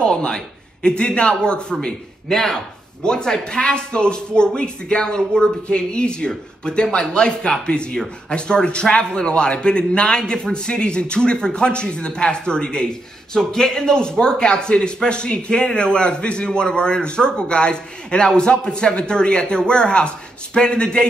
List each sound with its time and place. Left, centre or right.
0.0 s a sound: left
0.8 s speech: left
2.2 s speech: centre